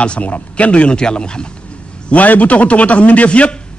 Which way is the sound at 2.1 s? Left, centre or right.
Left.